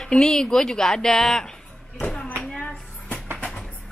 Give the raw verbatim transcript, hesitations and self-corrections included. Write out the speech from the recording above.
Ini gue juga ada. Itu namanya.